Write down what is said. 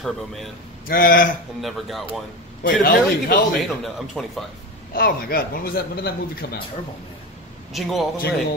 Turbo Man. I never got one. Dude, apparently Wait, how old are you? How old are you? people made them now. I'm 25. Oh my god, when was that? When did that movie come out? Turbo Man. Jingle All the Way.